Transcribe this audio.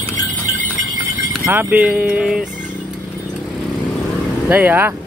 Habis. Udah ya.